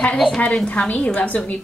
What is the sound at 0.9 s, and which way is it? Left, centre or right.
Speech, left.